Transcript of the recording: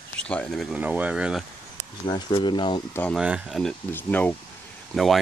Just like in the middle of nowhere really. There's a nice river down there, and there's no